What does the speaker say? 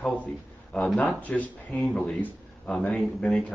Healthy. Not just pain relief. Many, many.